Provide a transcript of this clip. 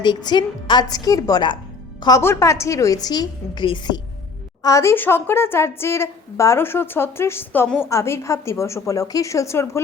দেখছেন আজকের বরাক খবর পাঠে রয়েছে গ্রেসি। আদি শঙ্করাচার্যের 1236তম আবির্ভাব দিবস উপলক্ষে শিলচর।